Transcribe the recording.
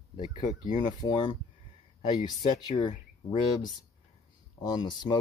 They cook uniform. How you set your ribs on the